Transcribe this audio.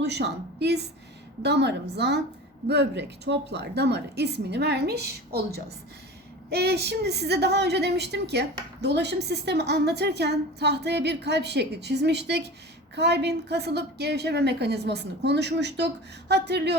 Oluşan biz damarımıza böbrek toplar damarı ismini vermiş olacağız. Şimdi size daha önce demiştim ki dolaşım sistemi anlatırken tahtaya bir kalp şekli çizmiştik. Kalbin kasılıp gevşeme mekanizmasını konuşmuştuk. Hatırlıyor.